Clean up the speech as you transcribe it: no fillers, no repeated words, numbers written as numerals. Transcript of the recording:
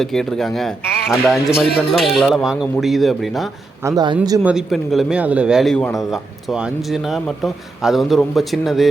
கேட்டிருக்காங்க, அந்த 5 மதிப்பெண் தான் உங்களால் வாங்க முடியுது அப்படின்னா அந்த 5 மதிப்பெண்களுமே அதில் வேல்யூவானது தான். ஸோ 5னா மட்டும் அது வந்து ரொம்ப சின்னது.